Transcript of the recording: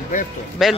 Bel.